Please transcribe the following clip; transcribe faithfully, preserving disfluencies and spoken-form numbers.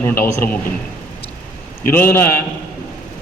అవసరం ఉంటుంది. ఈ రోజున.